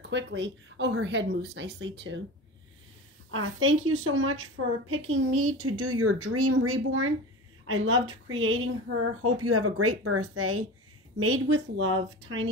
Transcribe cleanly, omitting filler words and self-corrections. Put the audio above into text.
Quickly. Oh, her head moves nicely too. Thank you so much for picking me to do your Dream Reborn. I loved creating her. Hope you have a great birthday. Made with love, Tiny.